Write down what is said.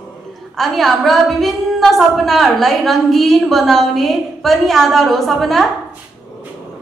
अनि हाम्रा विभिन्न सपनाहरूलाई रङ्गीन बनाउने पनि आधार हो सपना।